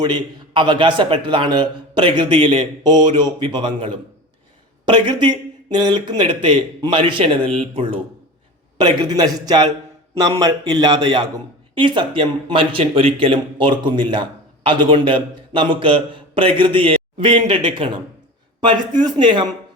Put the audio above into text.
കൂടി അവകാശപ്പെട്ടതാണ് പ്രകൃതിയിലെ ഓരോ വിഭവങ്ങളും. പ്രകൃതി നിലനിൽക്കുന്നിടത്തേ മനുഷ്യന് നിലനിൽപ്പുള്ളൂ. പ്രകൃതി നശിച്ചാൽ നമ്മൾ ഇല്ലാതെയാകും. ഈ സത്യം മനുഷ്യൻ ഒരിക്കലും ഓർക്കുന്നില്ല. അതുകൊണ്ട് നമുക്ക് പ്രകൃതിയെ വീണ്ടെടുക്കണം. പരിസ്ഥിതി സ്നേഹം.